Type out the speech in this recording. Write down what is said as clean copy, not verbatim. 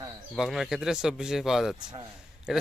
বকনার ক্ষেত্রে 24-এ পাওয়া যাচ্ছে। এটা।